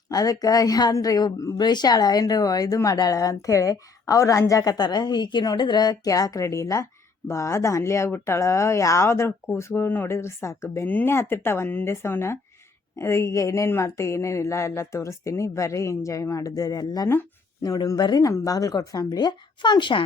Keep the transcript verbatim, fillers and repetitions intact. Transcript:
ಅದಕ್ಕೆ ಏನ್ರಿ ಬೀಳ್ಸ್ಯಾಳ ಏನ್ರಿ ಇದು ಮಾಡ್ಯಾಳ ಅಂಥೇಳಿ ಅವ್ರು ಅಂಜಾಕತ್ತಾರ. ಈಕಿ ನೋಡಿದ್ರೆ ಕೇಳಕ್ಕೆ ರೆಡಿ ಇಲ್ಲ. ಭಾಳ ದಾನ್ಲಿ ಆಗ್ಬಿಟ್ಟಾಳ. ಯಾವ್ದ್ರ ಕೂಸುಗಳು ನೋಡಿದ್ರೆ ಸಾಕು, ಬೆನ್ನೇ ಹತ್ತಿರ್ತಾವೆ ಒಂದೇ ಸವನ. ಈಗ ಏನೇನು ಮಾಡ್ತೀವಿ ಏನೇನಿಲ್ಲ ಎಲ್ಲ ತೋರಿಸ್ತೀನಿ ಬರ್ರಿ. ಎಂಜಾಯ್ ಮಾಡೋದು ಎಲ್ಲನೂ ನೋಡಿ ಬರ್ರಿ ನಮ್ಮ ಬಾಗಲಕೋಟೆ ಫ್ಯಾಮ್ಲಿಯ ಫಂಕ್ಷನ್.